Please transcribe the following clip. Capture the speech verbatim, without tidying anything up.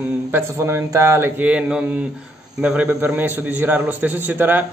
Un pezzo fondamentale che non mi avrebbe permesso di girare lo stesso, eccetera.